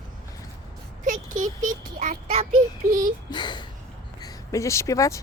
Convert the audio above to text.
Piki, piki, a ta pipi. Będziesz śpiewać?